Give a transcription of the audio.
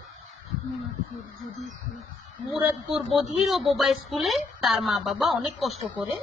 মুরাদপুর বধির ও বোবা স্কুলে তার মা বাবা অনেক কষ্ট করে।